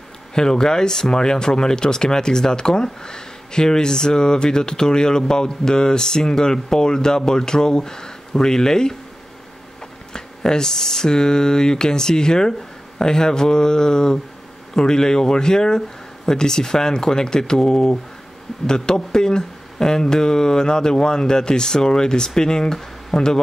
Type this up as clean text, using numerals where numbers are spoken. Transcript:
Hello guys, Marian from electroschematics.com. Here is a video tutorial about the single pole double throw relay. As you can see here, I have a relay over here, a DC fan connected to the top pin, and another one that is already spinning on the